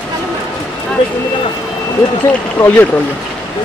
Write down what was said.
ये पीछे ट्रॉली है, ट्रॉली।